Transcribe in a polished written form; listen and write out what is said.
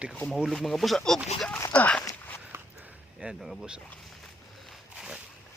Hindi ko mahulog mga boss. Ah. Oh, ah. Yan mga boss. Oh. Yan.